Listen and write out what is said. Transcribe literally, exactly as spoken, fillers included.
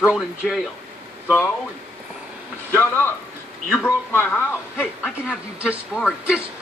Thrown in jail. So? Shut up. You broke my house. Hey, I can have you disbarred. Disbarred.